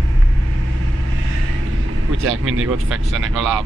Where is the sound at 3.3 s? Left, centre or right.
Centre.